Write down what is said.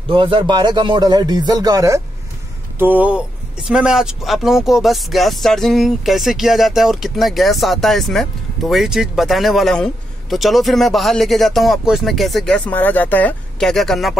2012 का मॉडल है, diesel car है। तो इसमें मैं आज आप लोगों को बस गैस चार्जिंग कैसे किया जाता है और कितना गैस आता है इसमें, तो वही चीज़ बताने वाला हूँ। तो चलो फिर मैं बाहर लेके जाता हूँ आपको, इसमें कैसे गैस मारा जाता है, क्या क्या करना पड़ता।